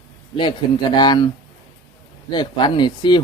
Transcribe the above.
เลขขึ้นกระดาน เลขฝันนี่